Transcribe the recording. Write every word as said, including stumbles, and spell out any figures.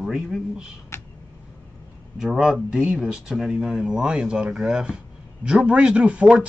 Ravens. Jarrad Davis to ninety-nine Lions autograph. Drew Brees threw four.